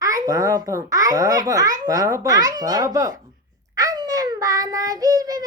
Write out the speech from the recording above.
Babam, babam, babam, babam. Annem bana bir bebek.